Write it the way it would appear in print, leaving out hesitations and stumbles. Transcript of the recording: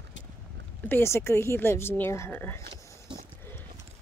Basically, he lives near her.